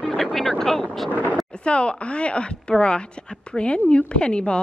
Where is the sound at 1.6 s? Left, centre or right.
Left.